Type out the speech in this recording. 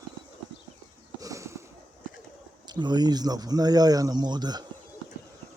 No i znowu na jaja, na młode.